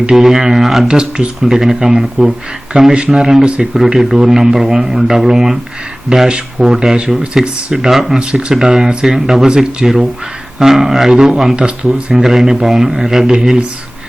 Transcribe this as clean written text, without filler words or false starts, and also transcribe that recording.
Address చూసుకుంటే కనుక మనకు Commissioner and Security, door number 111-4-66660, ఐదో అంతస్తు, సింగరేణి భవన్, రెడ్ హిల్స్.